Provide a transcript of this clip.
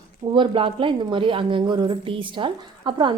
ஒவ்வொரு பிளாக்ல இந்த மாதிரி அங்கங்கே ஒரு ஒரு டீ ஸ்டால். அப்புறம்.